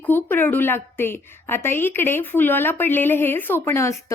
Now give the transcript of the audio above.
खूप रडू लागते. आता इकडे फुलाला पडलेले हे स्वप्न असतं.